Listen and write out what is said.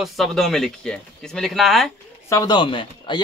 शब्दों में लिखिए। किसमें लिखना है? शब्दों में।